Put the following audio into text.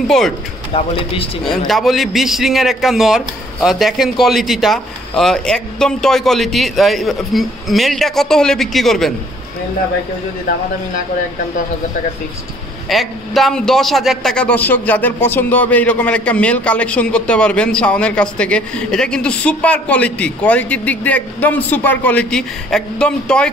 Import. Double E 20 ring. Double E 20 রিংয়ের একটা নর। দেখেন কোয়ালিটিটা, একদম টয় কোয়ালিটি। মেলটা কত হলে বিক্রি করবেন? মেলটা ভাই কেউ যদি দামাদামি না করে একদম 10,000 টাকা ফিক্সড। একদম 10,000 টাকা। দর্শক, যাদের পছন্দ হবে এইরকমের একটা মেল কালেকশন করতে পারবেন শাওনের কাছ থেকে। এটা কিন্তু সুপার কোয়ালিটি, কোয়ালিটির দিক দিয়ে একদম সুপার কোয়ালিটি, একদম টয়।